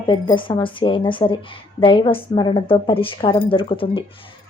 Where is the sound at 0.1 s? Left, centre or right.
Left.